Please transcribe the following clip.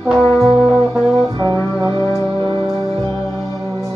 (no speech)